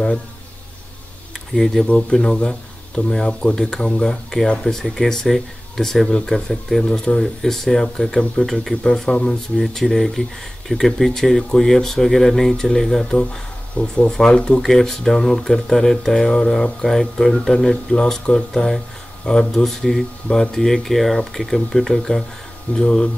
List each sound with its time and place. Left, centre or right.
1.5 s speech: centre
3.4 s speech: left
4.0 s speech: centre
13.1 s speech: centre